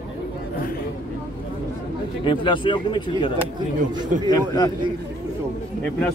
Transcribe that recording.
Enflasyon yok değil mi Türkiye'de? Yok. Enflasyon.